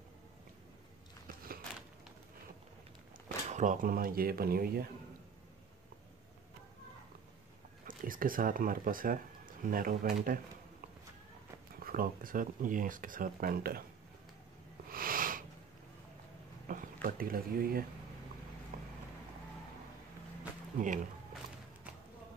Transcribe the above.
Frock नुमा ये बनी हुई है। इसके साथ हमारे पास है नैरो पैंट है फ्रॉक के साथ, ये इसके साथ पैंट है, पट्टी लगी हुई है ये।